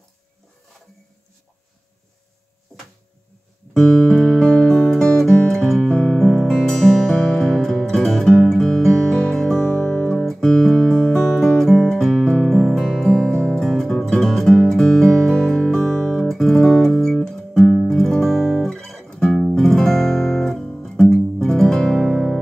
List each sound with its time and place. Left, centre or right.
3.7 s music: centre
13.2 s music: centre
13.6 s music: centre